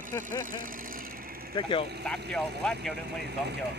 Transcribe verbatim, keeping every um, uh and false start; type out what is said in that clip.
จักเที่ยว สามเที่ยวผมว่าเที่ยวหนึ่งมันอีกสองเที่ยว